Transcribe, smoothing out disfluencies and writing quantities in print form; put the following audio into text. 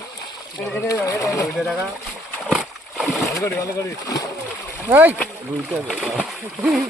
এই।